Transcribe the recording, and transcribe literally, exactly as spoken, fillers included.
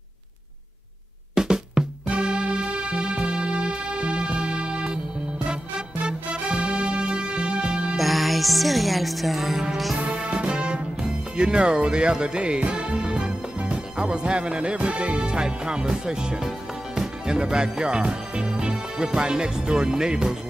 By Serial Funk. You know, the other day, I was having an everyday type conversation in the backyard with my next door neighbor's.